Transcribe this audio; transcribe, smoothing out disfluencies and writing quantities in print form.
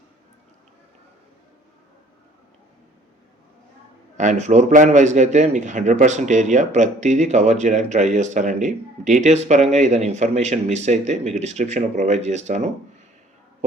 And floor plan వైజ్గా అయితే మీకు 100% ఏరియా ప్రతిదీ కవర్ చేయడానికి ట్రై చేస్తానండి. డీటెయిల్స్ పరంగా ఏదైనా ఇన్ఫర్మేషన్ మిస్ అయితే మీకు డిస్క్రిప్షన్లో ప్రొవైడ్ చేస్తాను.